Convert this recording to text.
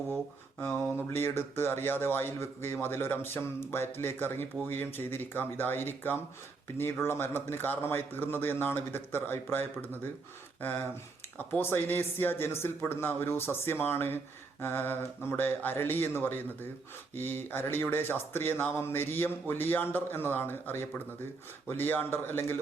നുള്ളിയെടുത്ത് അറിയാതെ വായിൽ വെക്കുകയും അതിലൊരംശം വയറ്റിലേക്ക് ഇറങ്ങിപ്പോവുകയും ചെയ്തിരിക്കാം. ഇതായിരിക്കാം പിന്നീടുള്ള മരണത്തിന് കാരണമായി തീർന്നത് എന്നാണ് വിദഗ്ധർ അഭിപ്രായപ്പെടുന്നത്. അപ്പോസൈനേസ്യ ജനുസിൽപ്പെടുന്ന ഒരു സസ്യമാണ് നമ്മുടെ അരളി എന്ന് പറയുന്നത്. ഈ അരളിയുടെ ശാസ്ത്രീയ നാമം നെരിയം ഒലിയാണ്ടർ എന്നതാണ് അറിയപ്പെടുന്നത്. ഒലിയാണ്ടർ അല്ലെങ്കിൽ